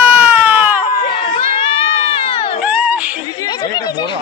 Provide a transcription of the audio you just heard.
এটা বড়।